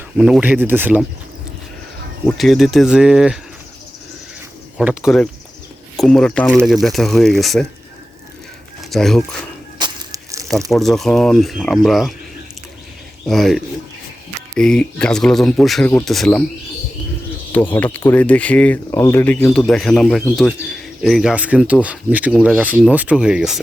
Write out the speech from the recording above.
মানে উঠিয়ে দিতেছিলাম। উঠিয়ে দিতে যে হঠাৎ করে কোমরে টান লেগে ব্যথা হয়ে গেছে। যাই হোক, তারপর যখন আমরা এই গাছগুলো যখন পরিষ্কার করতেছিলাম, তো হঠাৎ করে দেখি অলরেডি কিন্তু দেখেন আমরা কিন্তু এই গাছ কিন্তু মিষ্টি কুমড়া গাছ নষ্ট হয়ে গেছে।